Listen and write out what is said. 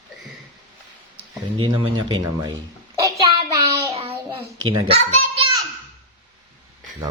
So, hindi naman niya kinamay. Kinagat niya.